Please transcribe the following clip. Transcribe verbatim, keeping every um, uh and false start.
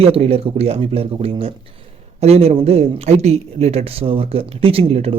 துறையில் இருக்கக்கூடிய அமைப்பில் இருக்கக்கூடியவங்க, அதே நேரம் வந்து I T related work, teaching related.